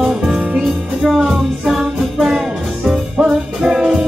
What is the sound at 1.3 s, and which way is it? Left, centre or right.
Music, centre.